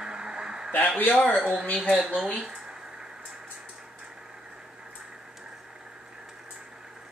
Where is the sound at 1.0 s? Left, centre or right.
Left.